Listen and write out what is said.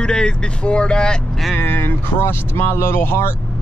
Days before that and crushed my little heart.